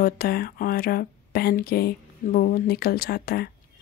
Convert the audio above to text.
होता है और पहन के वो निकल जाता है।